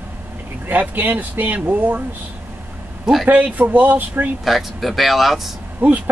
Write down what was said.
Afghanistan wars? Who paid for Wall Street? Tax, the bailouts. Who's